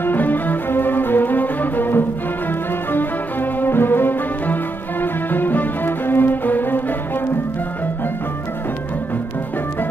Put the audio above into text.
(no speech)